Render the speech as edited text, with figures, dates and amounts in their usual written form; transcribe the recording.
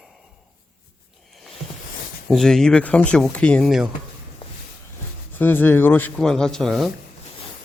이제 235K 했네요. 순수익으로 19만 4천원.